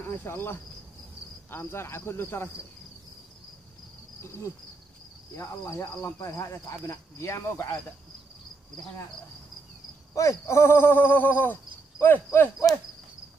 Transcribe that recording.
ما شاء الله قام زرعه كله ترى. يا الله يا الله، مطير هذا تعبنا قيامه وقعاده. إحنا وي وي وي وي.